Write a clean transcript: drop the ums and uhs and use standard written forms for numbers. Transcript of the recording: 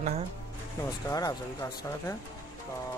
है। नमस्कार, आप सभी का स्वागत है।